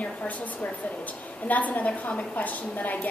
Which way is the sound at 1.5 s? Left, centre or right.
Left.